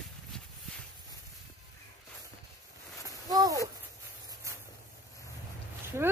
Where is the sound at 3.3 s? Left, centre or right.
Centre.